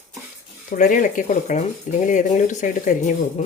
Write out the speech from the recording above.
തുടരെ ഇളക്കി കൊടുക്കണം, ഇല്ലെങ്കിൽ ഏതെങ്കിലും ഒരു സൈഡ് കരിഞ്ഞു പോകും.